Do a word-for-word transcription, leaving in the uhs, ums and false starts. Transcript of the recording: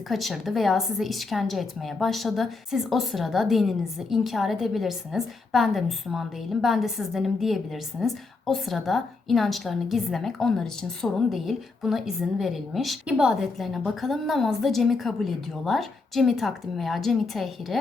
Kaçırdı veya size işkence etmeye başladı. Siz o sırada dininizi inkar edebilirsiniz. Ben de Müslüman değilim, ben de sizdenim diyebilirsiniz. O sırada inançlarını gizlemek onlar için sorun değil. Buna izin verilmiş. İbadetlerine bakalım. Namazda cemi kabul ediyorlar. Cemi takdim veya cemi tehiri.